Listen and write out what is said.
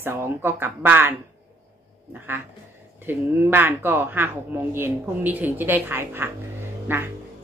2ก็กลับบ้าน นะคะ ถึงบ้านก็5-6 โมงเย็นพรุ่งนี้ถึงจะได้ขายผักนะ